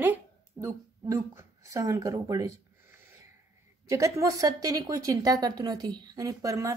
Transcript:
દુઃખ સહન કરવું પડે છે. જગતમાં સત્યની કોઈ ચિંતા કરતું નથી અને પરમાર્થ.